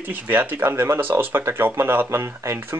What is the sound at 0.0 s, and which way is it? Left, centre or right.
Speech, right.